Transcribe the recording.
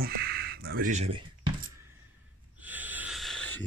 A ver si se ve.